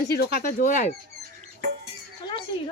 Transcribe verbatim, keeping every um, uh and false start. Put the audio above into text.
શીરો ખાતા જોર આવ્યું. અલા શીરો.